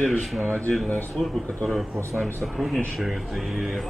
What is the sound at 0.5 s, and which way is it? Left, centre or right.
Speech, left.